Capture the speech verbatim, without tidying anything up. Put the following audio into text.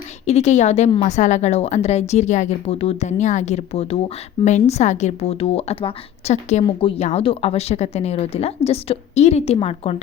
ಇದಕ್ಕೆ ಯಾವುದೇ ಮಸಾಲಗಳು ಅಂದರೆ ಜೀರಿಗೆ ಆಗಿರ್ಬೋದು, ಧನಿಯಾ ಆಗಿರ್ಬೋದು, ಮೆಣಸು ಆಗಿರ್ಬೋದು ಅಥವಾ ಚಕ್ಕೆ, ಮೊಗ್ಗು ಯಾವುದು ಅವಶ್ಯಕತೆಯೇ ಇರೋದಿಲ್ಲ. ಜಸ್ಟ್ ಈ ರೀತಿ ಮಾಡಿಕೊಂಡ್ರೆ.